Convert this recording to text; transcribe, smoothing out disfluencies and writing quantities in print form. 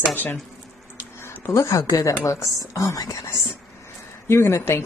Session. But look how good that looks. Oh my goodness. You're going to thank